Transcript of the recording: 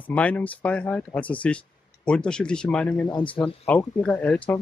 Meinungsfreiheit, also sich unterschiedliche Meinungen anzuhören, auch ihrer Eltern.